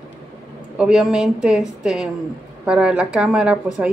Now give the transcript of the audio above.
Obviamente, para la cámara, pues ahí.